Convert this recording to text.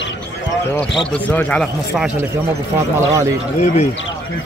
طيور حب الزوج على 15,000 يوم أبو فاطمة الغالي. حبيبي.